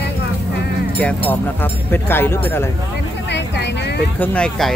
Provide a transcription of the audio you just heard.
แกงอ่อมนะครับ เป็นไก่หรือเป็นอะไร เป็นเครื่องในไก่นะ เป็นเครื่องในไก่